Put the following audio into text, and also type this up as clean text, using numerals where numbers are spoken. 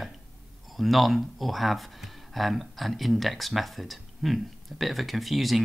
or none, or have an index method. A bit of a confusing